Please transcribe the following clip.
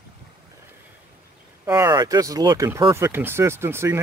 All right, this is looking perfect consistency